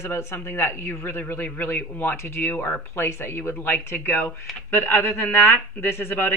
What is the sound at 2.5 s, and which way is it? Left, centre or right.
Speech, left.